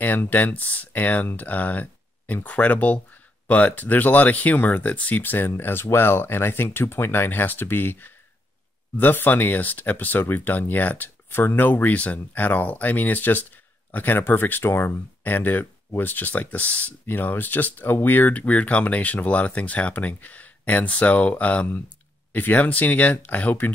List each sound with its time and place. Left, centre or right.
0.0 s speech: left